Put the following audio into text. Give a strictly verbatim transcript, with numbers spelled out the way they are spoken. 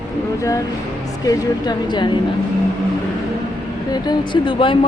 রোজার স্কেজুলটা আমি জানি না। তো এটা হচ্ছে দুবাই।